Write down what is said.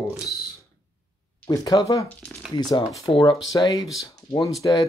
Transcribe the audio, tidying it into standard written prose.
With cover, these are 4 up saves. One's dead.